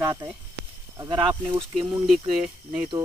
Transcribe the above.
आता है। अगर आपने उसके मुंडी के नहीं तो।